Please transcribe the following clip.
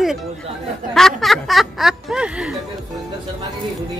सुरेंद्र शर्मा की नहीं सुनी।